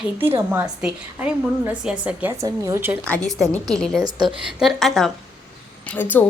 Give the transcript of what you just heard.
ती रमा असते आणि म्हणूनच या सगळ्याचं नियोजन आधीच त्यांनी केलेलं असतं. तर आता जो